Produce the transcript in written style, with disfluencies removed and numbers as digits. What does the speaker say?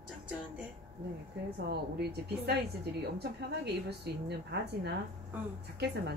짱짱한데. 네, 그래서 우리 이제 빅 사이즈들이 엄청 편하게 입을 수 있는 바지나 자켓을.